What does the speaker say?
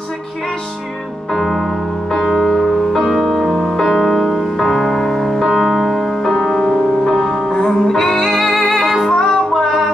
To kiss you. And if I were